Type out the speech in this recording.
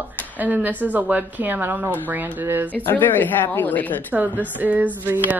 And then this is a webcam. I don't know what brand it is. It's I'm really very happy with it. So this is the